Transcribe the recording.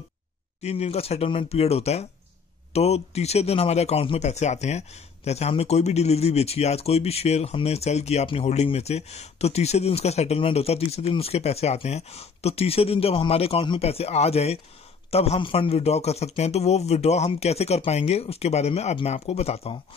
3 दिन का settlement period होता है, तो तीसरे दिन हमारे अकाउंट में पैसे आते हैं। जैसे हमने कोई भी डिलीवरी बेची आज, कोई भी शेयर हमने सेल किया अपनी होल्डिंग में से, तो तीसरे दिन उसका सेटलमेंट होता है, तीसरे दिन उसके पैसे आते हैं। तो तीसरे दिन जब हमारे अकाउंट में पैसे आ जाए तब हम फंड विड्रॉ कर सकते हैं। तो वो विड्रॉ हम कैसे कर पाएंगे उसके बारे में अब मैं आपको बताता हूँ।